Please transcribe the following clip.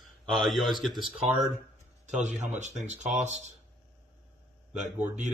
You always get this card, tells you how much things cost. That Gordita